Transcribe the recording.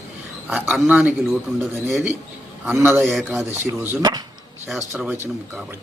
అన్నానికి లోటు ఉండదనేది అన్నద ఏకాదశి రోజున శాస్త్రవచనం కాబట్టి.